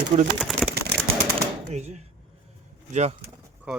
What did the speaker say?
করে দিই। এই যে যা। খাওয়া।